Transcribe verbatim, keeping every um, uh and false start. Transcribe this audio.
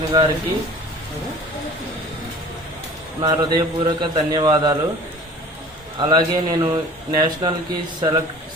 గారికి నా హృదయపూర్వక ధన్యవాదాలు. అలాగే నేను నేషనల్కి సెలెక్ట్.